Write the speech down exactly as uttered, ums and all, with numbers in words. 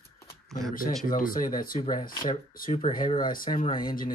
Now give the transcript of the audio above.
one hundred percent. Because I will say that Super Super Heavy Samurai engine.